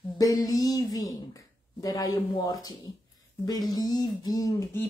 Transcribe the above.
Believing that I am worthy, believing deep.